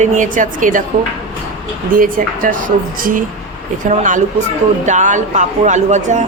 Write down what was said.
নিয়েছে আজকে, দেখো দিয়েছে একটা সবজি, এখানে মানে আলু পোস্ত, ডাল, পাঁপড়, আলু ভাজা।